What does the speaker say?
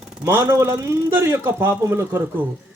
మానవులందరి యొక్క పాపముల కొరకు.